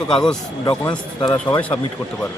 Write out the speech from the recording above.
কাগজ ডকুমেন্টস তারা সবাই সাবমিট করতে পারবে।